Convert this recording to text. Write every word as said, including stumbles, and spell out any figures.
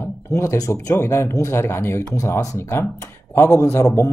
동사 될 수 없죠. 이 단어는 동사 자리가 아니에요. 여기 동사 나왔으니까. 과거 분사로.